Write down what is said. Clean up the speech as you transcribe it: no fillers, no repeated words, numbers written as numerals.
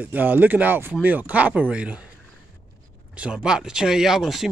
Looking out for me a carburetor. So I'm about to change. Y'all gonna see